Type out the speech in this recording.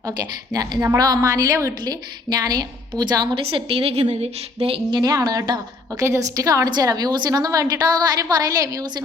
Okay, നമ്മളെ ഒമാനിലെ വീട്ടിൽ ഞാൻ പൂജാമുറി സെറ്റ് ചെയ്തേക്കുന്നത് ഇത് ഇങ്ങനെയാണ് കേട്ടോ. ഓക്കെ, ജസ്റ്റ് കാണിച്ചു തരാം. വ്യൂസിനൊന്നും വേണ്ടിയിട്ടോ കാര്യം പറയല്ലേ, വ്യൂസിന്.